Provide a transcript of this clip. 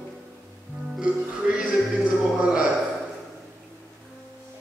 The crazy things about my life.